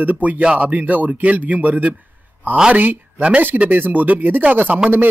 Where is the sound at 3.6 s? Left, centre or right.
Right.